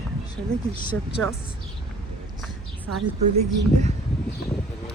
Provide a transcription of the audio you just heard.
Şöyle giriş yapacağız. Salih böyle giyindi.